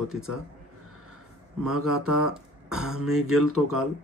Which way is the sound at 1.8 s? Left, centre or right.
Right.